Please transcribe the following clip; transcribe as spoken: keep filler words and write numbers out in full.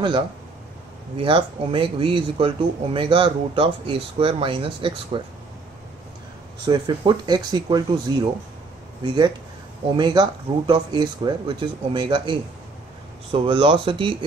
Formula, we have omega v is equal to omega root of a square minus x square. So if we put x equal to zero, we get omega root of a square, which is omega a. So velocity.